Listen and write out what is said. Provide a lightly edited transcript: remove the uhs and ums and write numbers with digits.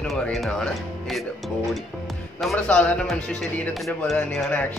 എന്ന് പറയുന്നതാണ് ഏത്? ബോഡി. നമ്മുടെ സാധാരണ മനുഷ്യ ശരീരത്തിന്റെ പോലെ തന്നെയാണ്.